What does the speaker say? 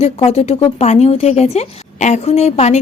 কতটুকু পানি উঠে গেছে। এখন এই পানি।